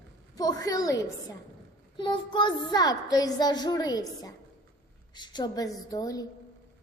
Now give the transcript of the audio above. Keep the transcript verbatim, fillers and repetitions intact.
Похилився, мов козак той зажурився, що без долі.